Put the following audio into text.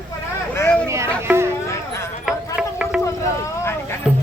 ஒரே ஒரு கண்ணை மூடு சொல்றேன். கண்ணை.